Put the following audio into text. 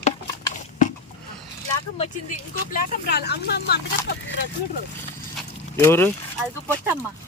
ప్లాకం వచ్చింది, ఇంకో ప్లాకం రాలి. అమ్మ అమ్మ అంతగా తప్పురా చూడరు. ఎవరు? అదిగో పొట్టమ్మ.